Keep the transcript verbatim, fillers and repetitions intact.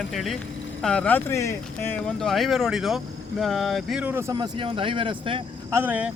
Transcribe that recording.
ಅಂತೇಳಿ ಆ, ರಾತ್ರಿ ಏ, ಒಂದು ಹೈವೇ ರೋಡ್ ಇದು, ಆ, ಬೀರೂರು ಸಮಸ್ಯೆಗೆ ಒಂದು ಹೈವೇ ರಸ್ತೆ. ಆದರೆ.